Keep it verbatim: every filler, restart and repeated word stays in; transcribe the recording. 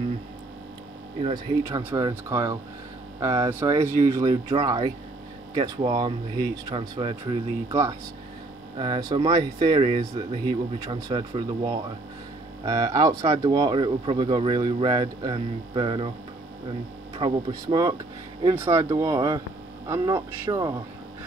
You know, it's a heat transference coil, uh, so it is usually dry, gets warm, the heat's transferred through the glass. Uh, so my theory is that the heat will be transferred through the water. Uh, outside the water it will probably go really red and burn up and probably smoke. Inside the water, I'm not sure.